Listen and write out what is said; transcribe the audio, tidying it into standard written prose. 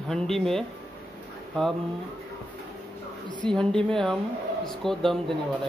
इसी हंडी में हम इसको दम देने वाला है।